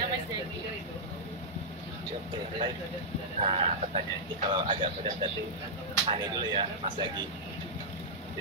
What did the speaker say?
Mas Zaki. Oke, baik. Nah, pertanyaan ini kalau agak berat berarti aneh dulu ya, Mas Zaki.